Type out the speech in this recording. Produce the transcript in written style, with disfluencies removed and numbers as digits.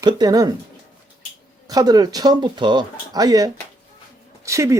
그때는 카드를 처음부터 아예 칩이